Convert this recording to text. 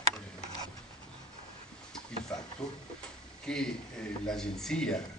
Il fatto che l'agenzia